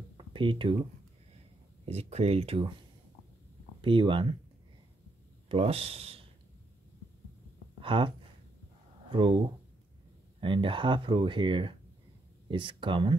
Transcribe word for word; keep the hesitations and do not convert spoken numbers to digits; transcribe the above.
P two is equal to P one plus half rho, and half rho here is common.